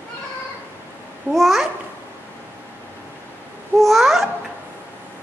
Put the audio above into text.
What? What?